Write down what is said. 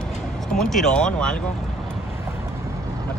Es como un tirón o algo.